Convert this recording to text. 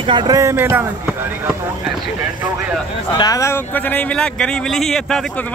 काट रहे हैं मेला में। दादा को कुछ नहीं मिला, गरीब मिली है था कुछ।